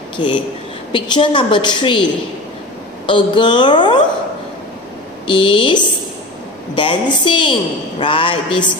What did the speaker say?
Okay, picture number 3. A girl is dancing, right? This